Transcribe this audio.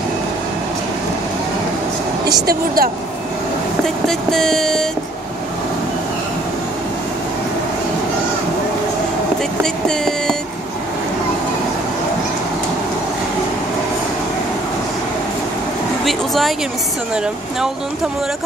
İşte burada. Tık tık tık. Tık tık tık. Bu bir uzay gemisi sanırım. Ne olduğunu tam olarak